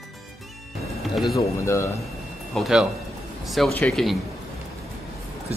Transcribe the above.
那这是我们的 hotel self check in。自